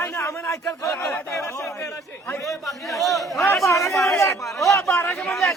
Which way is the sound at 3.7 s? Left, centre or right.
Left.